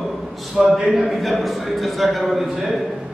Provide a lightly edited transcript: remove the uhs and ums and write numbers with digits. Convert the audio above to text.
સ્વાધ્યાયના બીજા પ્રશ્નની ચર્ચા કરવાની છે.